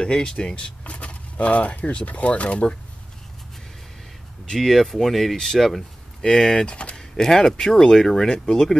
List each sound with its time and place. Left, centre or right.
0.0 s speech: centre
4.6 s speech: centre
6.4 s speech: left
7.0 s speech: centre